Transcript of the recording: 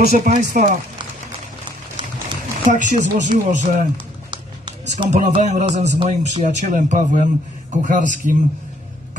Proszę Państwa, tak się złożyło, że skomponowałem razem z moim przyjacielem Pawłem Kucharskim.